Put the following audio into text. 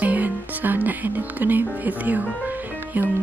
Ayun, so na-edit ko na yung video. Yung